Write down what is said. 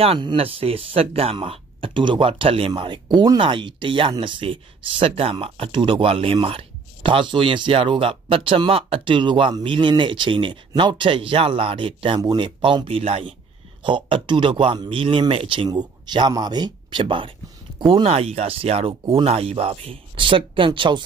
120စက္ကန့်မှာအတူတကွထပ်လင်းပါတယ်။9နာရီ120စက္ကန့်မှာအတူတကွလင်းပါတယ်။ဒါဆိုရင်ဆရာတို့ကပထမအတူတကွမီးလင်းတဲ့အချိန်နဲ့နောက်ထပ်ရလာတဲ့တန်ဖိုးနဲ့ပေါင်းပေးလိုက်ရင်ဟောအတူတကွမီးလင်းမဲ့အချိန်ကိုရမှာပဲဖြစ်ပါတယ်။9နာရီကဆရာတို့9နာရီပါပဲ။စက္ကန့်